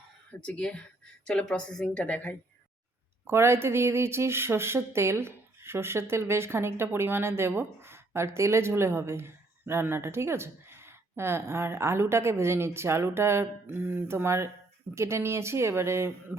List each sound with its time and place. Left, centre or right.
0.4 s a woman's voice: centre
3.2 s a woman's voice: right
13.7 s speech: right